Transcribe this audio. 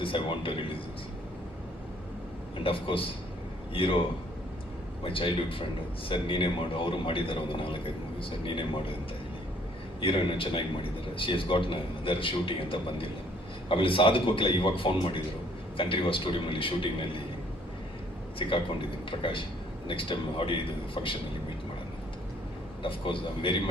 I want to release this. And of course, hero, my childhood friend, "Sir, ನೀನೇ ಮಾಡು." ಅವರು ಮಾಡಿದ್ದಾರೆ ಒಂದು ನಾಲ್ಕೈದು ಮೂವಿ. "ಸರ್, ನೀನೇ ಮಾಡು" ಅಂತ ಹೇಳಿ. ಹೀರೋಯಿನ್ ಚೆನ್ನಾಗಿ ಮಾಡಿದ್ದಾರೆ. She has got other shooting ಅಂತ ಬಂದಿಲ್ಲ. ಆಮೇಲೆ ಸಾಧು ಕೋಕಿಲ ಇವಾಗ ಫೋನ್ ಮಾಡಿದರು, Kanteerava ಸ್ಟುಡಿಯೋನಲ್ಲಿ ಶೂಟಿಂಗ್ನಲ್ಲಿ ಸಿಕ್ಕಾಕೊಂಡಿದ್ದೀನಿ Prakash, next time audio ಇದು ಫಂಕ್ಷನಲ್ಲಿ ಮೀಟ್ ಮಾಡೋಣ ಅಂತ. Of course, I am very much.